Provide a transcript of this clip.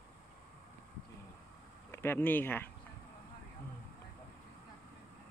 แบบนี้ค่ะ